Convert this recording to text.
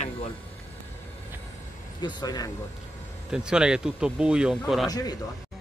Angle. Io sto in angle. Attenzione che è tutto buio ancora. No, ma ci vedo, eh.